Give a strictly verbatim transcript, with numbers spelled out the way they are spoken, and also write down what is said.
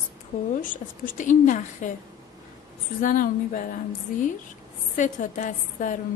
پشت، از پشت این نخه سوزنمو می‌برم زیر، سه تا دسته رو.